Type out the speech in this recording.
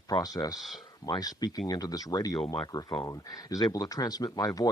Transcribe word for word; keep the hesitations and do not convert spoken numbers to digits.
Process, my speaking into this radio microphone is able to transmit my voice.